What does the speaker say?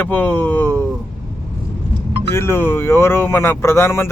రేపు వీళ్ళు ఎవరు మన ప్రధానమంత్రి.